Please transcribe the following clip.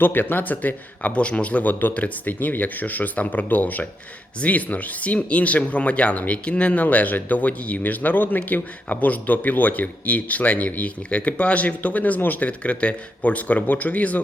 До 15 або ж, можливо, до 30 днів, якщо щось там продовжать. Звісно ж, всім іншим громадянам, які не належать до водіїв міжнародників або ж до пілотів і членів їхніх екіпажів, то ви не зможете відкрити польську робочу візу.